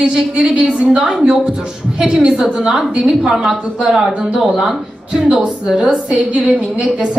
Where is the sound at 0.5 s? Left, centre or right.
Right; by 4.1 s centre.